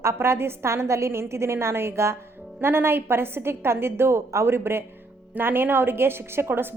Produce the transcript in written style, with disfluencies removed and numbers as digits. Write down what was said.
ಅಪರಾಧಿ ಸ್ಥಾನದಲ್ಲಿ ನಿಂತಿದ್ದೀನಿ ನಾನು ಈಗ. ನನ್ನನ್ನು ಈ ಪರಿಸ್ಥಿತಿಗೆ ತಂದಿದ್ದು ಅವರಿಬ್ಬರೇ. ನಾನೇನೋ ಅವರಿಗೆ ಶಿಕ್ಷೆ.